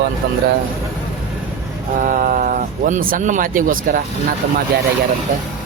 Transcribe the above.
ಅಂತಂದ್ರೆ ಒಂದು ಸಣ್ಣ ಮಾತಿಗೋಸ್ಕರ ಅಣ್ಣ ತಮ್ಮ ಬ್ಯಾರೆ ಆಗ್ಯಾರಂತ.